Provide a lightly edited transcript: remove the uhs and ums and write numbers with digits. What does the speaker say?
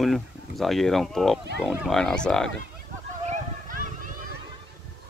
Zagueirão top, bom demais na zaga.